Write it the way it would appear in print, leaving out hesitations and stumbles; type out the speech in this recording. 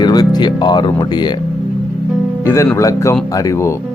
26 முடிய. இதன் விளக்கம் அறிவோம்.